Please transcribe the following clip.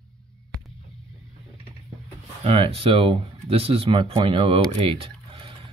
Alright, so this is my 0.008.